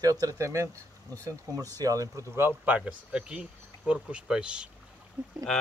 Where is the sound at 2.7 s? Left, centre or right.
Centre.